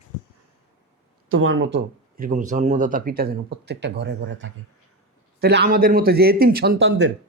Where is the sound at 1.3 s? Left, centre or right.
Right.